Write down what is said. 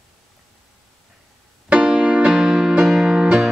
(no speech)